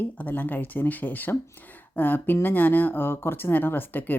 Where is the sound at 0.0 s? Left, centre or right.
Left.